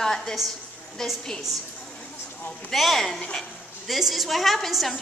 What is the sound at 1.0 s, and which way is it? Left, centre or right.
Speech, centre.